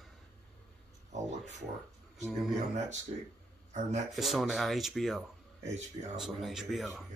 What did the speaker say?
I'll look for it. It's gonna be on Netscape or Netflix. It's on the HBO. HBO. It's on HBO.